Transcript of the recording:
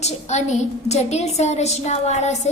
અને જટિલ સંરચનાવાળા.